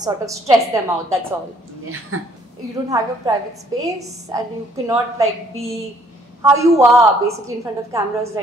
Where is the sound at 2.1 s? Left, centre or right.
Right.